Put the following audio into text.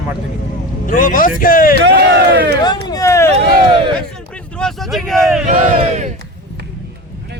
ಮಾಡ್ತೀನಿ. ಧ್ರುವ ಬಾಸ್ಗೆ! ಧ್ರುವ ಸರ್ಜಿಗೆ!